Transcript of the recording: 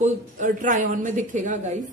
Try on में दिखेगा guys.